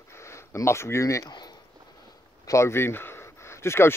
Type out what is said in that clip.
The muscle unit, clothing. Just go